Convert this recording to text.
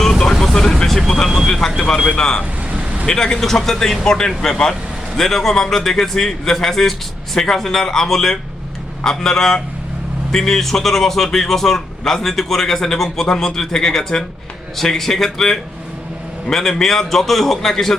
10 বছরের বেশি প্রধানমন্ত্রী থাকতে পারবে না। এটা কিন্তু সবচেয়ে ইম্পর্টেন্ট ব্যাপার। যেরকম আমরা দেখেছি যে ফ্যাসিস্ট শেখ হাসিনার আমলে আপনারা তিনি 17 বছর 20 বছর রাজনীতি করে গেছেন এবং প্রধানমন্ত্রী থেকে গেছেন। সেক্ষেত্রে মানে মেয়াদ যতই হোক না কিসের।